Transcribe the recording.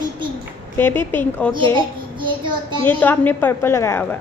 Baby pink, okay. ये तो आपने पर्पल लगाया हुआ है।